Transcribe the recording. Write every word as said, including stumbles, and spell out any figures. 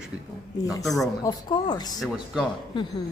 People, not the Romans. Of course. It was God.